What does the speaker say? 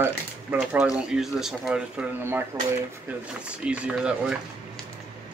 But I probably won't use this. I'll probably just put it in the microwave because it's easier that way.